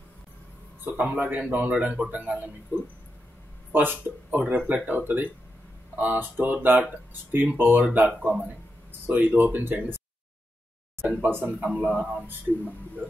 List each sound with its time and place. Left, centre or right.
0.9 s a man's voice: right
11.1 s a man's voice: right